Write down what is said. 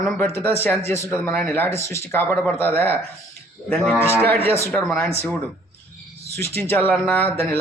అన్నం పెడుతుంటుంది, శాంతి చేస్తుంటుంది మా నాయన. ఇలాంటి సృష్టి కాపాడబడుతుందా? దాన్ని డిస్ట్రాయిడ్ చేస్తుంటాడు మా నాయన శివుడు. సృష్టించాలన్నా దాన్ని.